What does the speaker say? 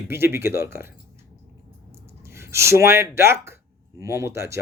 বিজেপিকে দরকার। সময়ের ডাক, মমতা।